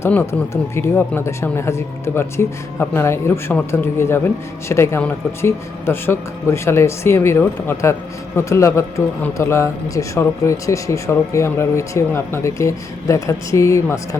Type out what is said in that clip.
নতুন নতুন ভিডিও আপনাদের সামনে হাজির করতে পারছি। আপনারা এরূপ সমর্থন জুগিয়ে যাবেন সেটাই কামনা করছি। দর্শক, বরিশালের সিএমবি রোড অর্থাৎ নথুল্লাবাদ টু আমতলা যে সড়ক রয়েছে সেই সড়কে আমরা রয়েছি এবং আপনাদেরকে দেখাচ্ছি মাঝখানে।